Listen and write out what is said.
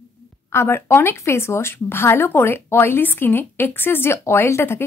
আবার অনেক face wash ভালো করে অয়েলি স্কিনে এক্সেস যে অয়েলটা থাকে।